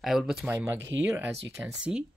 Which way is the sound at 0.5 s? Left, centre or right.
Right.